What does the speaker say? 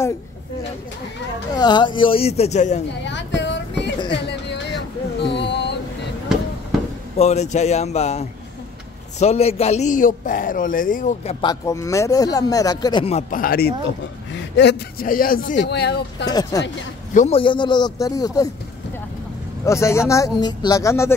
Ajá, y oíste, Chayanne. Chayanne, te dormiste, le digo yo. No, no. Pobre Chayanne va. Solo es galillo, pero le digo que para comer es la mera crema, pajarito. Este Chayanne sí. No te voy a adoptar, Chayanne. ¿Cómo ya no lo adoptaría usted? Ya no. O sea, ya no, ni las ganas de